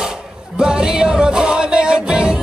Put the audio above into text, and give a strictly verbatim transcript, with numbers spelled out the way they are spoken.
Buddy, you're a boy, make a big.